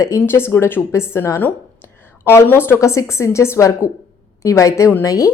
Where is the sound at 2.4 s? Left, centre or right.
Left.